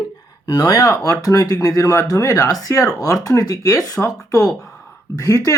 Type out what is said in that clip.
নয়া অর্থনৈতিক নীতির মাধ্যমে রাশিয়ার অর্থনীতিকে শক্ত ভিতে।